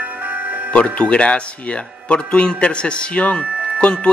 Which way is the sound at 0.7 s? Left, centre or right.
Left.